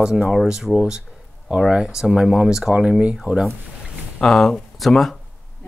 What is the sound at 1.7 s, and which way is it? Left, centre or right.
Speech, centre.